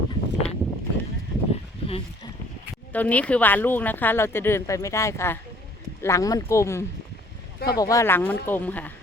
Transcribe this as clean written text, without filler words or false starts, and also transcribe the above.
ตรงนี้คือวาลูกนะคะ เราจะเดินไปไม่ได้ค่ะ หลังมันกลม เขาบอกว่าหลังมันกลมค่ะ